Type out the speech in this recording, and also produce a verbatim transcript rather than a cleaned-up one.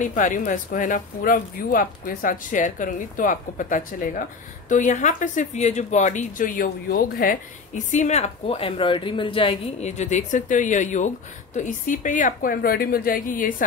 नहीं पा रही हूँ मैं इसको, है ना, पूरा व्यू आपके साथ शेयर करूंगी तो आपको पता चलेगा। तो यहाँ पे सिर्फ ये जो बॉडी जो यो, योग है इसी में आपको एम्ब्रॉयडरी मिल जाएगी। ये जो देख सकते हो ये योग, तो इसी पे ही आपको एम्ब्रॉयडरी मिल जाएगी। ये।